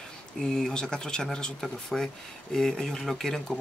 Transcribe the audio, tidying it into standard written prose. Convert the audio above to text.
Y José Castro Chanés resulta que fue, ellos lo quieren como